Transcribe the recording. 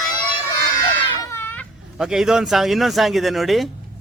Okay, ಇದೊಂದು song. ಇನ್ನೊಂದು song ಇದೆ ನೋಡಿ.